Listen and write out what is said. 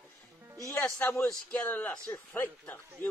E essa música era Lacir Freitas, de